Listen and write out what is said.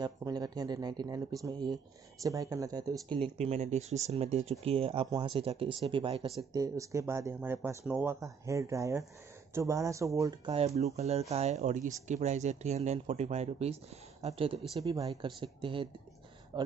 आपको मिलेगा 399 रुपीज़ में। ये इसे बाय करना चाहते हो इसकी लिंक भी मैंने डिस्क्रिप्शन में दे चुकी है, आप वहां से जाके इसे भी बाय कर सकते हैं। उसके बाद है हमारे पास नोवा का हेयर ड्रायर जो 1200 वोल्ट का है, ब्लू कलर का है और इसकी प्राइस है 345 रुपीज़। आप चाहे तो इसे भी बाय कर सकते हैं। और।